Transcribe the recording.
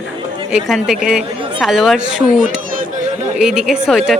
এখান থেকে সালোয়ার স্যুট, এইদিকে সোয়েটার।